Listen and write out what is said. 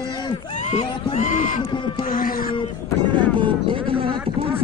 एक महत्वपूर्ण।